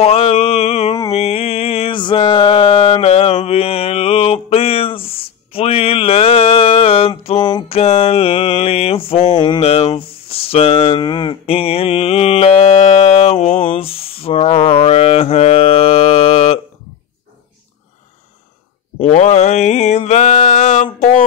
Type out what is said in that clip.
والميزان بالقسط لا تكلف نفسا إلا وسعها. وإذا.